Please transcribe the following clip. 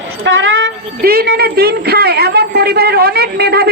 তারা দিন এনে দিন খায় এমন পরিবারের অনেক মেধাবী।